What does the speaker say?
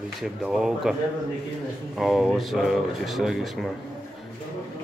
صاحب دوا وکړه او اوس چې څه قسمه.